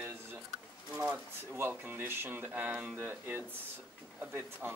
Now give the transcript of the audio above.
Is not well conditioned and it's a bit.